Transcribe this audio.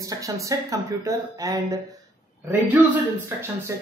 Instruction set computer and reduced instruction set.